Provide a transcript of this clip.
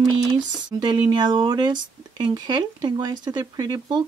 Mis delineadores en gel, tengo este de Pretty Book.